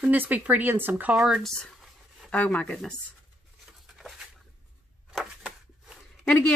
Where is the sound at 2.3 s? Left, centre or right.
Centre.